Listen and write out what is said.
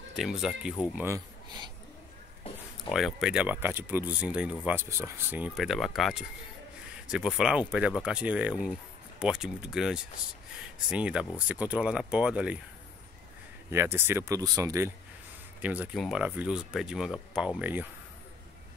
Temos aqui romã. Olha, o pé de abacate produzindo aí no vaso, pessoal. Sim, pé de abacate. Você pode falar, ah, um pé de abacate é um porte muito grande. Sim, dá pra você controlar na poda ali. E é a terceira produção dele. Temos aqui um maravilhoso pé de manga palma aí, ó.